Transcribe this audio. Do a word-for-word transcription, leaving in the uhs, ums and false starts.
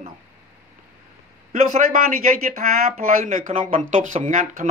ណោះ។ លោកស្រីបាននិយាយទៀតថា ផ្លូវនៅក្នុងបន្ទប់សម្ងាត់ក្នុង